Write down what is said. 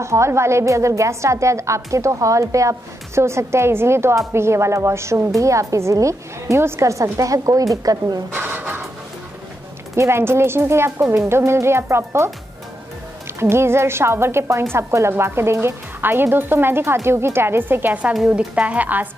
Hall वाले भी अगर गेस्ट आते हैं आपके तो हॉल पे आप सो सकते हैं इजीली, तो आप ये वाला वॉशरूम भी आप इजीली यूज़ कर सकते हैं, कोई दिक्कत नहीं। ये वेंटिलेशन के लिए आपको विंडो मिल रही है proper, geyser shower के पॉइंट्स आपको लगवा के देंगे। आइए दोस्तों मैं दिखाती हूँ कि टेरेस से कैसा व्यू दिखता है आस।